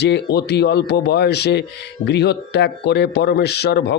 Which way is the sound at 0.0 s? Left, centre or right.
Left.